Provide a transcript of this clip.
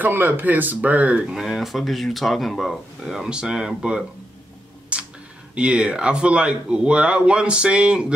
Come to Pittsburgh, man. Fuck is you talking about? You know what I'm saying? But yeah, I feel like what I one scene.